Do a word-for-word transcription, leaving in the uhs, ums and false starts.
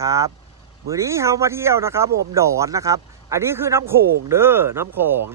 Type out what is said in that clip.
ครับ มื้อนี้เฮามาเที่ยวนะครับผมดอนนะครับ อันนี้คือน้ำโขงเด้อน้ำโขง